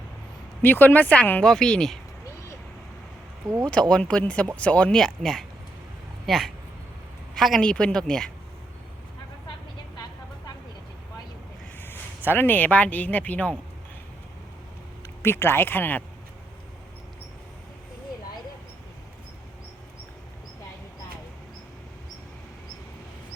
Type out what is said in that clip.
มีคนมาสั่งบ่พี่นี่ โอ้สะออนเพิ่นสะออนเนี่ย ผักอันนี้เพิ่นดอกเนี่ย ถ้าก็ซ้ำพี่ยังตัดถ้าบ่ซ้ำพี่ก็ติดปล่อยอยู่ สาระแหน่บ้านเองนะพี่น้องพริกหลายขนาด ที่นี่หลายเด้อ ใจมีตาย